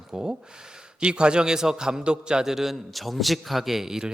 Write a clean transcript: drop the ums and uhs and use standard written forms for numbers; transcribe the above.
이 과정에서 감독자들은 정직하게 일을